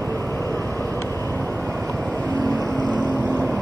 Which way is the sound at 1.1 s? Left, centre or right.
Left.